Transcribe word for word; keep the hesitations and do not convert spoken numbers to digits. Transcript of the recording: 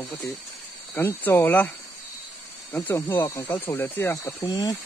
Ka ti kan chawl a, kan chawl hnuah kan kal chho leh chiah a pathum.